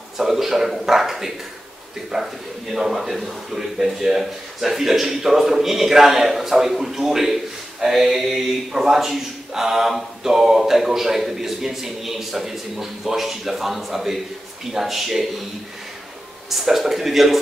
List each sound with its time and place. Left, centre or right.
0.2 s speech: centre
16.4 s speech: centre